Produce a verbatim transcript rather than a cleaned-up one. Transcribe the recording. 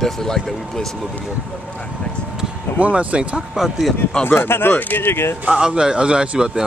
Definitely like that we blitzed a little bit more. All right, thanks. One last thing. Talk about the. Oh, go ahead. Man. Go ahead. You're good. You're good. I, I was gonna, I was gonna ask you about the.